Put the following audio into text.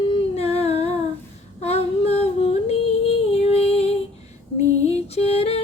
అమ్మవు నీవే, నీ చరణ.